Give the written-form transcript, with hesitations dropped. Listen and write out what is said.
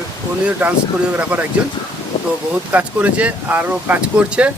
উনিও dance choreographer একজন, তো বহুত কাজ করেছে, আরও কাজ করছে।